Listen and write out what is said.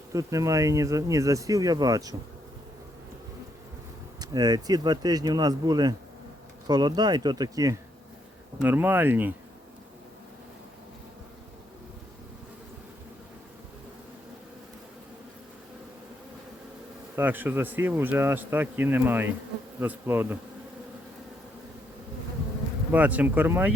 Тут немає ні засів, я бачу. Ці 2 тижні у нас були холода, і то такі нормальні. Так що засіву вже аж так і немає розплоду. Бачимо, корма.